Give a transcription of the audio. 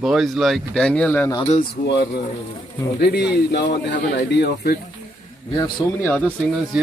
Boys like Daniel and others who are already now they have an idea of it. We have so many other singers here.